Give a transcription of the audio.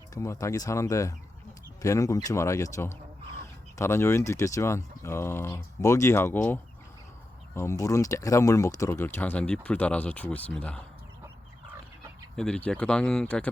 뭐 닭이 사는데 배는 굶지 말아야겠죠. 다른 요인도 있겠지만 먹이하고 물은 깨끗한 물 먹도록 이렇게 항상 니플 달아서 주고 있습니다. 애들이 깨끗한